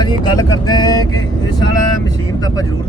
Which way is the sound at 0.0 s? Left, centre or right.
Centre.